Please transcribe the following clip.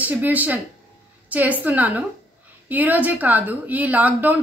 Distribution చేస్తున్నాను. ఈరోజే కాదు, ఈ లాక్డౌన్.